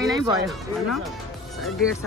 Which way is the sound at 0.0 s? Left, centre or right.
Centre.